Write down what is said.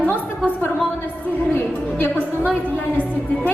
Діагностику сформованості гри як основної діяльності дітей.